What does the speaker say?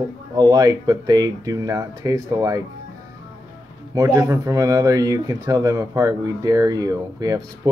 alike, but they do not taste alike. More different from another, you can tell them apart. We dare you. We have